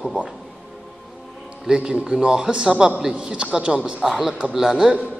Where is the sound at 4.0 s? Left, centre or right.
Centre.